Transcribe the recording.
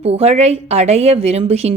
புகழை அடைய விரும்புகின்றோம்.